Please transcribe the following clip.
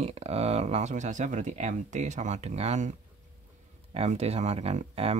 Langsung saja berarti MT sama dengan M.